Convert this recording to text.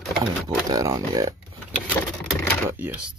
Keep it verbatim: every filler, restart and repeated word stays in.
I haven't put that on yet. But yes.